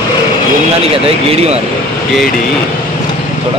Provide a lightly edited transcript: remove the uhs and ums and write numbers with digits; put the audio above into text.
घूमना नहीं कहते, गेड़ी मार रहे, गेड़ी। थोड़ा।